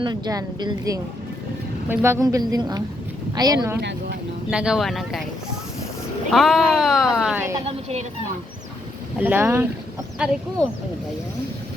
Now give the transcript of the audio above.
Ano dyan, building. May bagong building ah. Ayan oh. Ginagawa, no? Nagawa na, guys. Ay! Tanggal mo tsinelas mo. Ala. Aray ko. Ano ba yan?